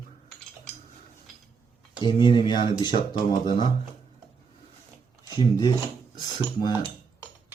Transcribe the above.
Eminim yani diş atlamadığına. Şimdi sıkmaya.